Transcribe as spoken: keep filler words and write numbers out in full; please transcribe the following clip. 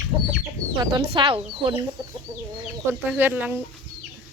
ว่าตอนเช้าก็คน คนไปเฮือนหลัง